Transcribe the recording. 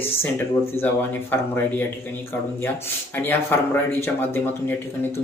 सेंटरवरती जावा आणि farmer ID या ठिकाणी काढून घ्या आणि या फार्मर IDच्या माध्यमातून या ठिकाणी तुम्ही.